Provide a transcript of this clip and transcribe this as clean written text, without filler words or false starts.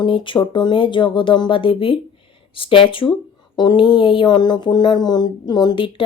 উনি ছোট মেয়ে জগদম্বা দেবীর স্ট্যাচু। উনি এই অন্নপূর্ণার মন্দিরটা।